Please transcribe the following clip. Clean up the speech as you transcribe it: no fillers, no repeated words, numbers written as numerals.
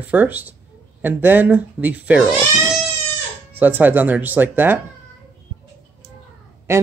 First, and then the ferrule. So that slides on there just like that. And